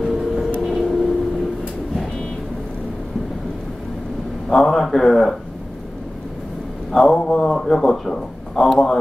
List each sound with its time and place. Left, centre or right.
0.0 s vehicle: centre
4.5 s speech: centre
6.9 s speech: centre